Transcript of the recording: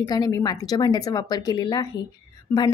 ठिकाणी मी मातीच्या भांड्याचा वापर केलेला आहे. भांडे.